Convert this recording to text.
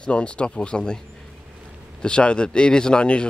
Non-stop or something to show that it is an unusual.